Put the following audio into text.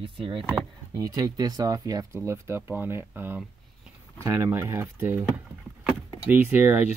You see right there. When you take this off, you have to lift up on it. Kind of might have to. These here, I just